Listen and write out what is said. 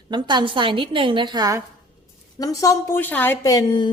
น้ำตาลทรายนิดนึงนะคะ น้ำส้มปู้ใช้เป็น